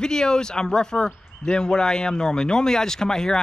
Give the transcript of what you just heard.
Videos, I'm rougher than what I am normally. Normally, I just come out here,